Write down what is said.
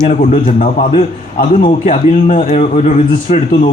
ഇങ്ങനെ കൊണ്ടുവച്ചിട്ടുണ്ടാവും. അപ്പോൾ അത് നോക്കി അതിൽ നിന്ന് ഒരു രജിസ്റ്റർ എടുത്ത് നോക്കി.